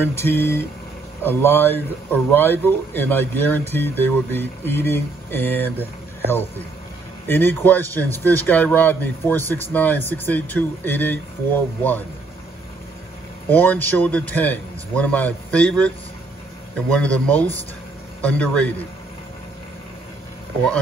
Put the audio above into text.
Guarantee a live arrival, and I guarantee they will be eating and healthy. Any questions? Fish Guy Rodney, 469-682-8841. Orange Shoulder Tangs, one of my favorites and one of the most underrated or